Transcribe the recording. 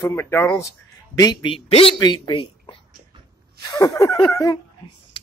From McDonald's. Beat, beat, beat, beat, beat.